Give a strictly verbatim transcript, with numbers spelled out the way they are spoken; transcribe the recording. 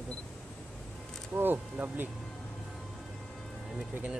Oh, lovely. I mean, we can.